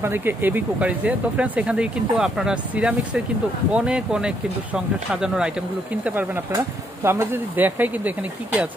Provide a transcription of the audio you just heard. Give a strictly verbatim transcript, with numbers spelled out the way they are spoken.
আপনাদেরকে এবি কুকারিজে। তো ফ্রেন্ডস, এখান থেকে কিন্তু আপনারা সিরামিক্সের কিন্তু অনেক অনেক কিন্তু সংসার সাজানোর আইটেমগুলো কিনতে পারবেন আপনারা। তো আমরা যদি দেখাই কিন্তু এখানে কি কি আছে।